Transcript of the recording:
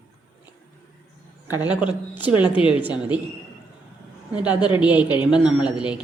കടല കുറച്ച് വെള്ളത്തിൽ വേവിച്ചാൽ മതി. എന്നിട്ട് അത് റെഡിയായി കഴിയുമ്പം നമ്മളതിലേക്ക്